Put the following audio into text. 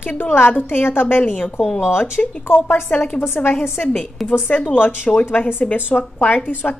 Aqui do lado tem a tabelinha com o lote e qual parcela que você vai receber. E você do lote 8 vai receber sua quarta e sua